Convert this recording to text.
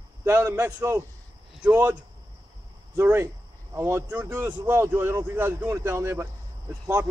Down in Mexico, George Zarate. I want you to do this as well, George. I don't know if you guys are doing it down there, but it's popular.